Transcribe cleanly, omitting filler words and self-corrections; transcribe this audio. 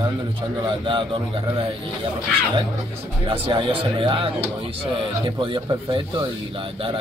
Luchando la verdad toda mi carrera de profesional. Gracias a Dios se me da, como dice, el tiempo de Dios es perfecto y la verdad.